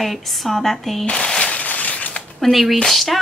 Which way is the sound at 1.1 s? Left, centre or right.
Centre.